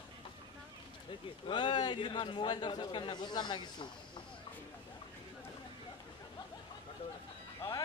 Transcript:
ওই লিমন, মোবাইল ধরছিস কেমনে? বুঝলাম না কিছু।